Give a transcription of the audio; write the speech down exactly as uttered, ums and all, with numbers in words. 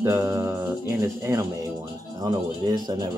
The and this anime one. I don't know what it is. I never.